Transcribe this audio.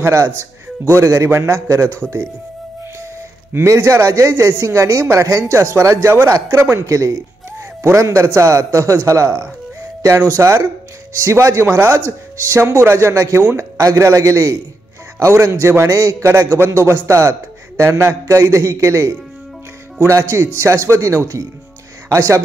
महाराज गोरगरिबांना करत होते. मिर्झा राजे जयसिंगांनी मराठ्यांच्या स्वराज्यावर आक्रमण केले. पुरंदरचा तह झाला. त्यानुसार शिवाजी महाराज शंभूराजांना घेऊन आग्र्याला गेले. औरंगजेबाने कडक बंदोबस्तात त्यांना कैदही केले. कुणाचीच शाश्वती नव्हती. अशा.